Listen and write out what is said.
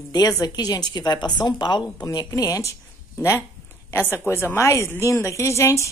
Lindeza aqui, gente, que vai para São Paulo, para minha cliente, né? Essa coisa mais linda aqui, gente.